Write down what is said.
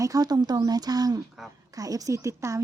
ให้เข้าตรงๆนะช่าง ครับ ค่ะ FC ติดตาม